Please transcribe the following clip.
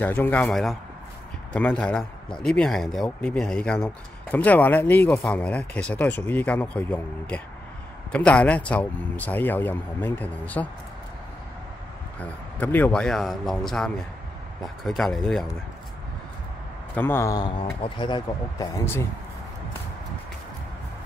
就係中間位啦。咁樣睇啦，嗱，呢邊係人哋屋，呢邊係呢間屋。咁即係話咧，呢個範圍咧，其實都係屬於呢間屋去用嘅。咁但係咧就唔使有任何 maintenance 咯。係啦，咁呢個位啊晾衫嘅，嗱，佢隔離都有嘅。咁啊，我睇睇個屋頂先。